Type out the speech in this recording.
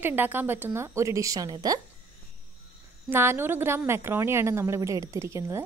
ഉണ്ടാക്കാൻ പറ്റുന്ന ഒരു ഡിഷാണിത്. 400 ഗ്രാം മക്രോണിയാണ് നമ്മളിവിടെ എടുത്തിരിക്കുന്നത്.